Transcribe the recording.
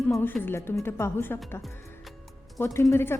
मऊ शिजल्या, तुम्ही ते पाहू शकता. कोथिंबीरीचा.